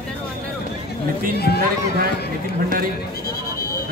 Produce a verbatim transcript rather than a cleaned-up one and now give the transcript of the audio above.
नितीन भंडारी कुठे आहे? नितीन भंडारी.